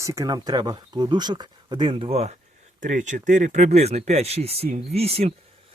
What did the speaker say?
Скільки нам треба плодушок? 1, 2, 3, 4, приблизно 5, 6, 7, 8.